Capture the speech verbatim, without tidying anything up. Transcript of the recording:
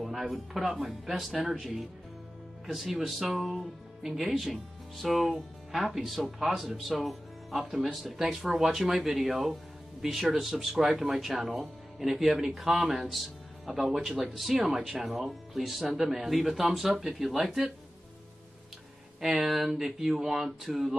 And I would put out my best energy because he was so engaging, so happy, so positive, so optimistic. Thanks for watching my video. Be sure to subscribe to my channel. And if you have any comments about what you'd like to see on my channel, please send them in. Leave a thumbs up if you liked it. And if you want to